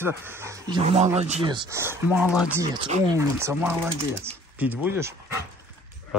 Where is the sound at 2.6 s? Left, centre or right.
Centre.